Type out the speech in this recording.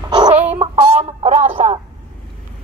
Shame on Russia.